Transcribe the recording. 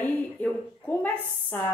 Aí eu começar.